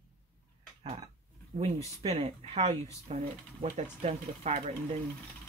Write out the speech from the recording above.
When you spin it, how you've spun it, what that's done to the fiber, and then